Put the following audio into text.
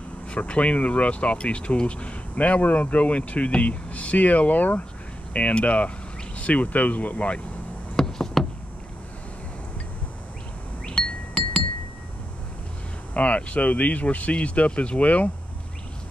For cleaning the rust off these tools. Now we're gonna go into the CLR and see what those look like. All right, so these were seized up as well.